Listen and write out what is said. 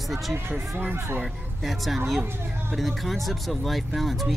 That you perform for, that's on you. But in the concepts of life balance, we